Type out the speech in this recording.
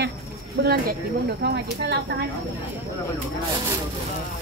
Bưng lên chị bưng được không à, chị phải lau tay.